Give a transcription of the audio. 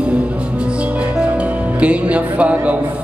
Quem afaga o